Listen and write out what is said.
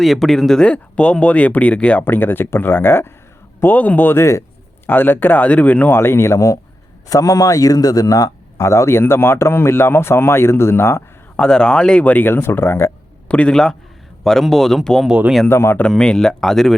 எப்படி இருந்தது, போகும்போது எப்படி இருக்குது அப்படிங்கிறத செக் பண்ணுறாங்க. போகும்போது அதில் இருக்கிற அதிர்வெண்ணும் அலை நீளமும் சமமாக இருந்ததுன்னா, அதாவது எந்த மாற்றமும் இல்லாமல் சமமாக இருந்ததுன்னா அதை ராலே வரிகள்னு சொல்கிறாங்க. புரியுதுங்களா? வரும்போதும் போகும்போதும் எந்த மாற்றமுமே இல்லை, அதிர்வெண்.